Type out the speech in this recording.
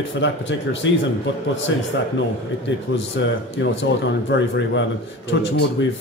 For that particular season, but since that, no, it was you know, it's all gone very, very well. And touch wood,